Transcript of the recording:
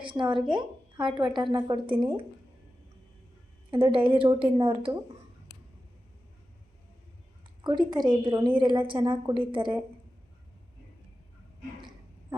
ತಕ್ಷಣ ಅವ್ರಿಗೆ ಹಾಟ್ ವಾಟರ್ನ ಕೊಡ್ತೀನಿ. ಅದು ಡೈಲಿ ರೂಟೀನ್ ಅವ್ರದ್ದು. ಕುಡಿತಾರೆ ಇಬ್ಬರು, ನೀರೆಲ್ಲ ಚೆನ್ನಾಗಿ ಕುಡಿತಾರೆ.